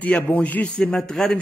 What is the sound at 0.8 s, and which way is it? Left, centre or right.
Speech, centre.